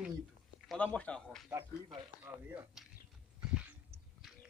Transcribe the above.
Bonito. Pode mostrar, Rock. Daqui vai ver, ó.